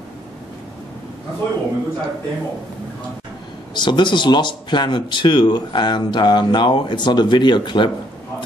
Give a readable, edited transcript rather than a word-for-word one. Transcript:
那所以我们都在 demo。 So this is Lost Planet 2, and now it's not a video clip.